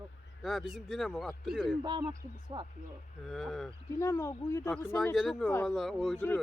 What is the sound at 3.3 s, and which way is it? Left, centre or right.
Speech, centre.